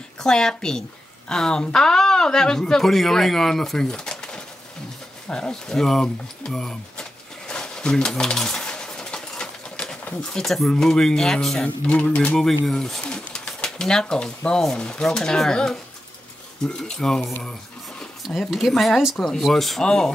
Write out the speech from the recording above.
Clapping. Oh, that was Putting a ring on the finger. Oh, that was good. Putting, It's a removing action. Removing knuckle, bone, broken arm. Oh, I have to get my eyes closed. Wash, Oh.